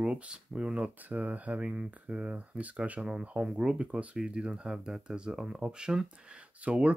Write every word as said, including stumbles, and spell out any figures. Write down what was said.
Groups. We were not uh, having uh, discussion on home group because we didn't have that as an option. So work.